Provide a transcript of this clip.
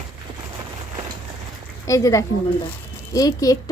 এই যে দেখেন বন্ধুরা, এই কেকটা।